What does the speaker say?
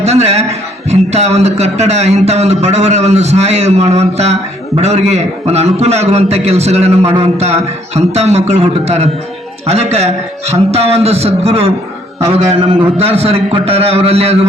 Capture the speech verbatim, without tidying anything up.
ಅಂತಂದ್ರೆ ಇಂಥ ಒಂದು ಕಟ್ಟಡ, ಇಂಥ ಒಂದು ಬಡವರ ಒಂದು ಸಹಾಯ ಮಾಡುವಂಥ, ಬಡವರಿಗೆ ಒಂದು ಅನುಕೂಲ ಆಗುವಂಥ ಕೆಲಸಗಳನ್ನು ಮಾಡುವಂಥ ಅಂಥ ಮಕ್ಕಳು ಹುಟ್ಟುತ್ತಾರೆ. ಅದಕ್ಕೆ ಅಂಥ ಒಂದು ಸದ್ಗುರು ಅವಾಗ ನಮ್ಗೆ ಹುದ್ದಾರ್ ಸರಿಗೆ ಕೊಟ್ಟಾರ. ಅವರಲ್ಲಿ ಅದು.